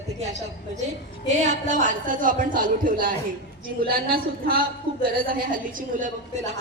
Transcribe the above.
की अशा म्हणजे हे आपला वारसा जो आपण चालू ठेवला आहे, जी मुलांना सुद्धा खूप गरज आहे. हल्लीची मुलं बघते लहान.